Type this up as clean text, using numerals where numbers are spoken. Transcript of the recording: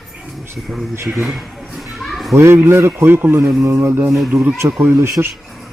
Şöyle çekelim. Boyayı bilerek koyu kullanıyorum normalde, hani durdukça koyulaşır.